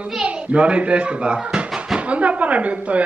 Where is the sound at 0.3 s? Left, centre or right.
Right.